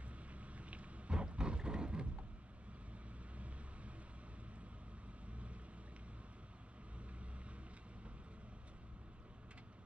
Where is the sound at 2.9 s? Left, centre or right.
Right.